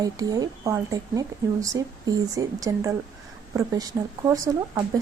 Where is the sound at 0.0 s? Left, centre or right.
Centre.